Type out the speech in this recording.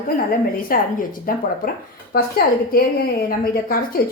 நல்லா மெலிசாக அரிஞ்சு வச்சுட்டு தான் போட போகிறோம். ஃபஸ்ட்டு அதுக்கு தேவையான நம்ம இதை கரைச்சி வச்சு.